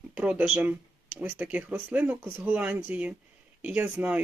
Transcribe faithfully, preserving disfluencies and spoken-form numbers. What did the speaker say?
Продажем ось таких рослинок з Голландії. І я знаю,